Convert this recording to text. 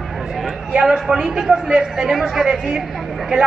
Y a los políticos les tenemos que decir que la